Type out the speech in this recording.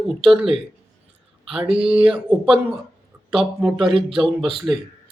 उतरले आणि open top मोटारीत जाऊन बसले.